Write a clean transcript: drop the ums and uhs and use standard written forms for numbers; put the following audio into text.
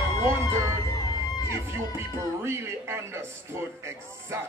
I wondered if you people really understood exactly.